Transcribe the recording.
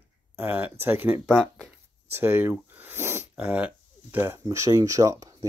Taking it back to the machine shop, the